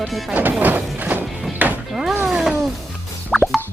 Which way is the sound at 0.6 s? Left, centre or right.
Right.